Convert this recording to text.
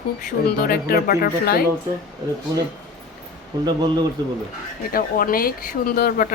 খুব সুন্দর একটা বাটারফ্লাই। ফোনটা বন্ধ করতে বলো। এটা অনেক সুন্দর।